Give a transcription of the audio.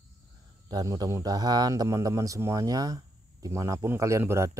Dan mudah-mudahan teman-teman semuanya dimanapun kalian berada.